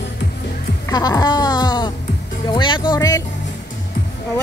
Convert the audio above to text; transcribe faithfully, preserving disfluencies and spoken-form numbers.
Ah, yo voy a correr.